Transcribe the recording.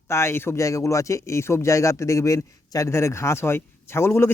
এইসব জায়গাগুলো আছে, এইসব জায়গাতে দেখবেন চারিধারে ঘাস হয়। ছাগলগুলোকে।